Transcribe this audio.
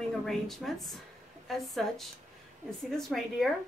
Arrangements as such. And see this reindeer?